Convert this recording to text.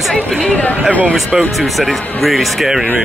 Everyone we spoke to said it's really scary and really